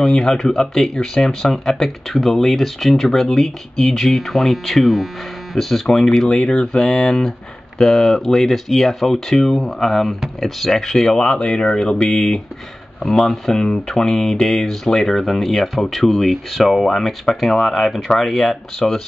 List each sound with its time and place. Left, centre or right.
0.0 s speech: centre
6.4 s speech: left
6.8 s speech: centre